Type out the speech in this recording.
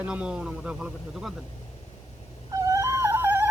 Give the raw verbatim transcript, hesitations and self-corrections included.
নমো নমো। ভালো করে দোকান দেন।